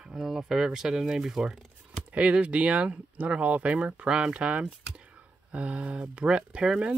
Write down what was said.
I don't know if I've ever said his name before. Hey, there's Dion, another Hall of Famer, prime time. Brett Perriman.